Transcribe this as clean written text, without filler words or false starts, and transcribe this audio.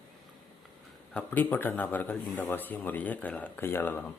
அப்படிப்பட்ட நபர்கள் இந்த வசிய முறையை கையாளலாம்.